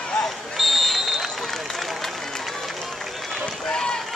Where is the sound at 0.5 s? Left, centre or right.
Centre.